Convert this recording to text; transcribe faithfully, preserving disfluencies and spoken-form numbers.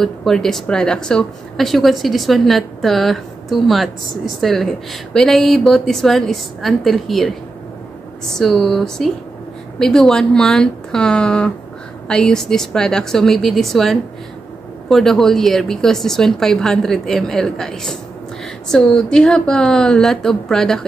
For this product. So as you can see, this one not uh, too much still here. When I bought this one, is until here. So see, maybe one month uh, I use this product. So maybe this one for the whole year, because this one five hundred milliliters, guys. So they have a lot of product.